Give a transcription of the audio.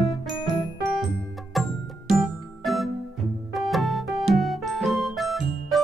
(no speech)